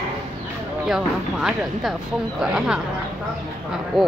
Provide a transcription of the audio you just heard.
有华人的风格哈。